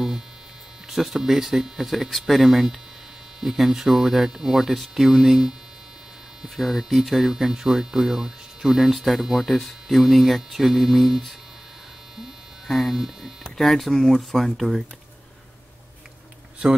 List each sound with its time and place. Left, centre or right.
0.8 s speech: centre
12.2 s electric shaver: centre
13.4 s speech: centre